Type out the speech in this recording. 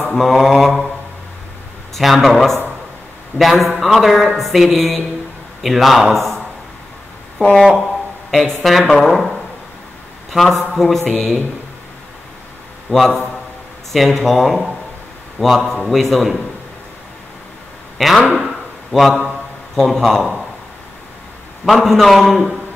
More temples than other cities in Laos. For example, That Phusi, Wat Xieng Thong, Wat Visun, and Wat Phon Pao. Ban Phnom.